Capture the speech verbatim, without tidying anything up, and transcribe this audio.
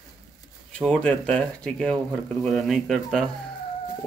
छोड़ देता है, ठीक है, वो हरकत वगैरह नहीं करता।